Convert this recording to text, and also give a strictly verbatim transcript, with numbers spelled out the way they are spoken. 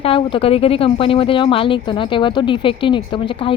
काय होतं, कधी कधी कंपनीमध्ये जेव्हा माल निघतो ना, तेव्हा तो डिफेक्टिव्ह निघतो, म्हणजे काही.